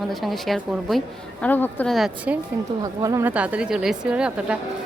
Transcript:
তোমাদের সঙ্গে শেয়ার করবোই। আরও ভক্তরা যাচ্ছে, কিন্তু ভাগ্য ভালো আমরা তাড়াতাড়ি চলে এসেছি বলে অতটা।